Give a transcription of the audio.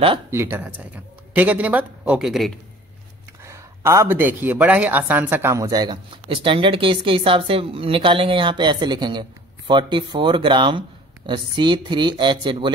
Litre आ जाएगा। ठीक है, इतनी बात, ओके ग्रेट। अब देखिए बड़ा ही आसान सा काम हो जाएगा। स्टैंडर्ड केस के हिसाब से निकालेंगे, यहाँ पे ऐसे लिखेंगे 44 ग्राम C3H8, बोले।